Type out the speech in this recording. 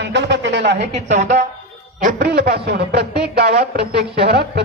संकल्प केलेला आहे की 14 एप्रिल पासून प्रत्येक गावात, प्रत्येक शहरात.